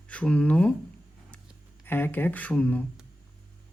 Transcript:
0110।